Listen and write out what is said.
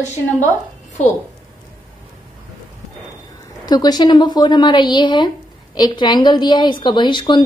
Question number 4। तो question number 4 हमारा ये है, एक ट्रायंगल दिया है, इसका बहिष्कोण।